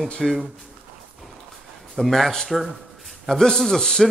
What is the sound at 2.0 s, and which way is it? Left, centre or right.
Speech, centre.